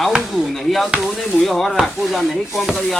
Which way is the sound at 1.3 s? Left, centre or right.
Centre.